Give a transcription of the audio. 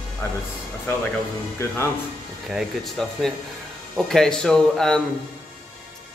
I felt like I was in good hands. Okay, good stuff, mate. Okay, so.